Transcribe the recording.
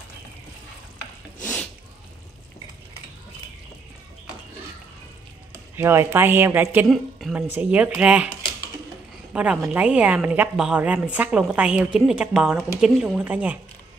Rồi tai heo đã chín, mình sẽ vớt ra. Bắt đầu mình lấy, mình gắp bò ra, mình sắc luôn cái tai heo chín thì chắc bò nó cũng chín luôn đó cả nhà.